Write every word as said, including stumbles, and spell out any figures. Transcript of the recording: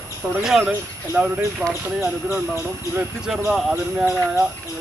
തുടങ്ങുകയാണ്. എല്ലാവരുടെയും പ്രാർത്ഥനയും അനുഗ്രഹം ഉണ്ടാവണം. ഇവിടെ എത്തിച്ചേർന്ന ആദരണീയനായ.